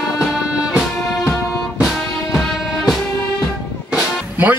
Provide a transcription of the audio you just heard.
Moin.